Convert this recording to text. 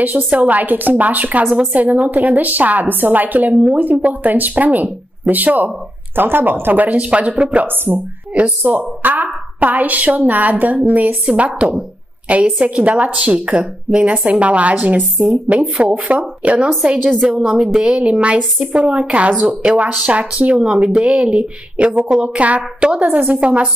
Deixa o seu like aqui embaixo caso você ainda não tenha deixado. Seu like ele é muito importante pra mim. Deixou? Então tá bom. Então agora a gente pode ir pro próximo. Eu sou apaixonada nesse batom. É esse aqui da Latika. Vem nessa embalagem assim, bem fofa. Eu não sei dizer o nome dele, mas se por um acaso eu achar aqui o nome dele, eu vou colocar todas as informações.